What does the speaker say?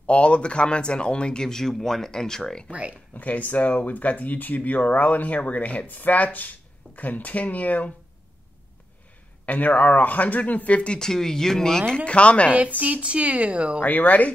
All of the comments and only gives you one entry. Right. Okay, so we've got the YouTube URL in here. We're going to hit fetch, continue. And there are 152 unique comments. 52. Are you ready?